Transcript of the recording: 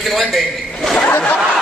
Que não é dengue.